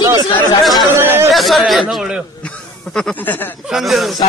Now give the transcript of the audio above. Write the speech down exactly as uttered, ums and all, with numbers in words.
A circuit.